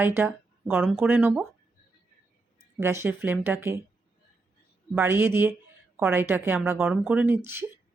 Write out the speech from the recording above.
কড়াইটা গরম করে নেব। গ্যাসের ফ্লেমটাকে বাড়িয়ে দিয়ে কড়াইটাকে আমরা গরম করে নিচ্ছি।